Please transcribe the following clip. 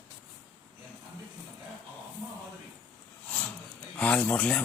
All போர்டில்.